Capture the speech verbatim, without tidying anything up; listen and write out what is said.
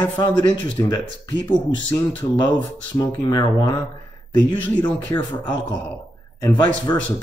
I found it interesting that people who seem to love smoking marijuana, they usually don't care for alcohol, and vice versa.